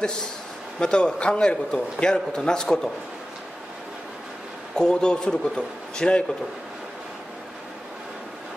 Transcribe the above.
です。または考えること、やること、なすこと、行動すること、しないこと。